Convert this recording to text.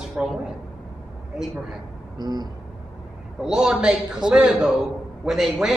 From where? Abraham. The Lord made clear, though, when they went